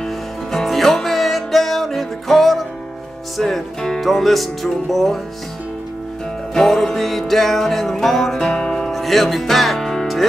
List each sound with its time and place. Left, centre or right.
0.0 s music: centre
6.5 s music: centre